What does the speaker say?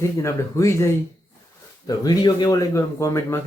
થઈ ગયું ને આપણે હુઈ જઈએ. તો વિડીયો કેવો લાગ્યો એમ કોમેન્ટમાં.